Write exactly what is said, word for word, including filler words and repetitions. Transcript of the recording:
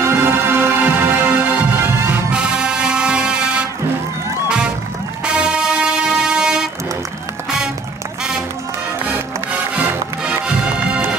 (no speech)